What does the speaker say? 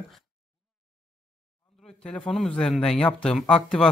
Android telefonum üzerinden yaptığım aktivasyon.